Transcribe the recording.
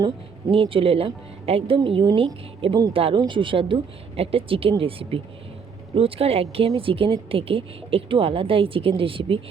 নিয়ে চলে এলাম একদম ইউনিক এবং দারুণ সুস্বাদু একটা চিকেন রেসিপি। রোজকার একঘেয়েমি চিকেনের থেকে একটু আলাদা এই চিকেন রেসিপি।